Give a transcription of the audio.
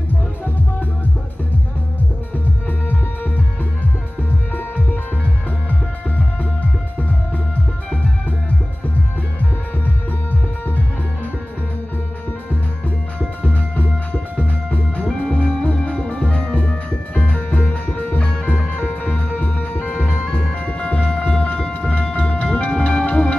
(no speech)